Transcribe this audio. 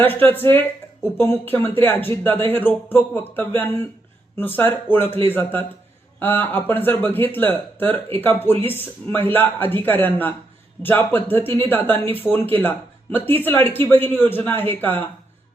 महाराष्ट्राचे उपमुख्यमंत्री अजितदादा हे रोखठोक वक्तव्यांनुसार ओळखले जातात. आपण जर बघितलं तर एका पोलीस महिला अधिकाऱ्यांना ज्या पद्धतीने दादांनी फोन केला, मग तीच लाडकी बहीण योजना आहे का?